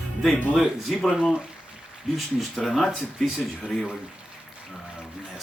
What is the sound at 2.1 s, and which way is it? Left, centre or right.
Speech, centre.